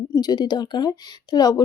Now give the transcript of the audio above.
যদি দরকার হয় তাহলে অবশ্যই।